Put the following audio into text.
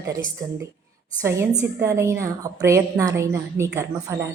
ధరిస్తుంది. స్వయం సిద్ధాలైన అప్రయత్నాలైన నీ కర్మఫలాలు.